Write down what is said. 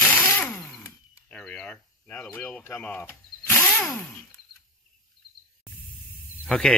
There we are. Now the wheel will come off. Okay,